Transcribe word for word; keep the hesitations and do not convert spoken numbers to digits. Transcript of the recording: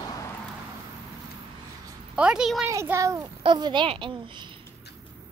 Or do you want to go over there and...